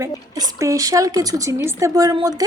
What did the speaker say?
Special কিছু জিনিস দেবো এর মধ্যে।